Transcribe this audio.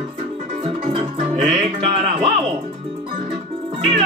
En Carabobo.